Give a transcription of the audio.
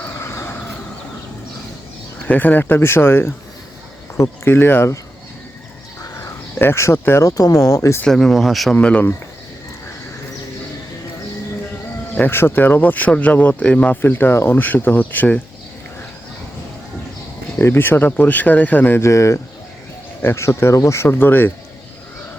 এখানে একটা বিষয় খুব ক্লিয়ার, 113তম ইসলামী মহাসম্মেলন, 113 বৎসর যাবৎ এই মাহফিলটা অনুষ্ঠিত হচ্ছে। এই বিষয়টা পরিষ্কার এখানে যে 113 বৎসর ধরে।